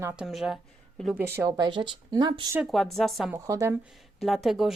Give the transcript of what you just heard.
Na tym, że lubię się obejrzeć, na przykład za samochodem, dlatego.